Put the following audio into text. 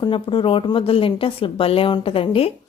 ఉన్నప్పుడు రోటి ముద్దలు తింటే అసలు భలే ఉంటుందండి.